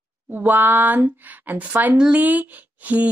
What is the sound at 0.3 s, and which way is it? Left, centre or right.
Speech, right.